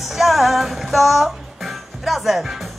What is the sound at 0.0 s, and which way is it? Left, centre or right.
Music, centre.